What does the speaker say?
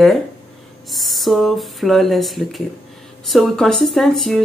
So flawless looking. So with consistent use.